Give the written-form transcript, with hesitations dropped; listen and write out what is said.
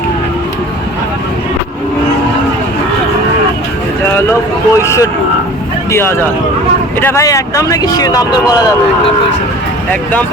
এটা হলো 65,000। এটা ভাই একদম নাকি সে দাম দর করা যাবে? একদম।